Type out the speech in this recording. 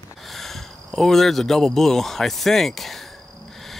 Over there's a double blue. I think.